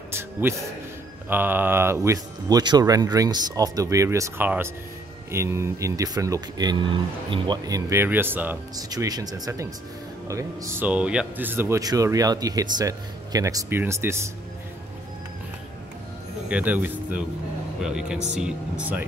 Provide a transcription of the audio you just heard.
With virtual renderings of the various cars in different in various situations and settings. Okay, so yeah, this is a virtual reality headset. You can experience this together with the, well, you can see it inside.